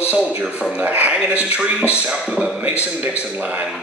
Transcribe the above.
Soldier from the hangingest tree south of the Mason-Dixon line.